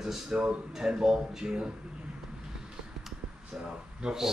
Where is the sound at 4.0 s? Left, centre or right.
Centre.